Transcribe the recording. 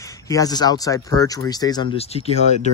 He has this outside perch where he stays under this tiki hut.